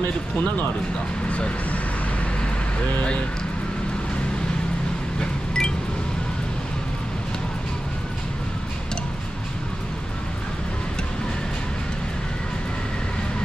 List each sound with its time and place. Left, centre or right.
1.3 s speech: left
5.2 s wind chime: left